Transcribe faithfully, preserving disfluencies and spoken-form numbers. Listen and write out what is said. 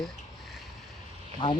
आणि.